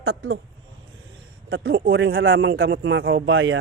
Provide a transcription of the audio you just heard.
Tatlo. Tatlong uring halamang gamot, mga kababayan.